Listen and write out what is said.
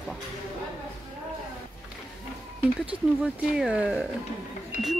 Une petite nouveauté du